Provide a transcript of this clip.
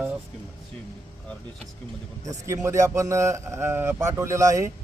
त्या स्कीममध्ये आपण पाठवलेलं आहे.